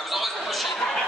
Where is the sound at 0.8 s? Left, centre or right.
Centre.